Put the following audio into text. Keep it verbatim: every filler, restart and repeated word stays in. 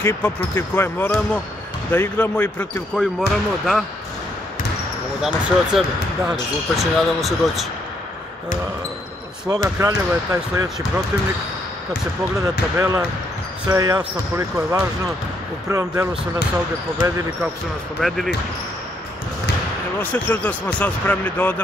Ekipa protiv koje moramo da igramo i protiv koju moramo da... Moramo damo sve od sebe. Da. Rezultat će, nadamo se, doći. Sloga Kraljevo je taj sledeći protivnik. Kad se pogleda tabela, sve je jasno koliko je važno. U prvom delu su nas ovde pobedili, kako su nas pobedili. Jel osjećaš da smo sad spremni da odemo?